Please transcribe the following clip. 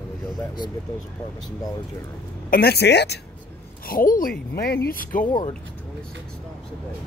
We go that way, get those apartments in Dollar General. And that's it? Holy man, you scored. 26 stops a day.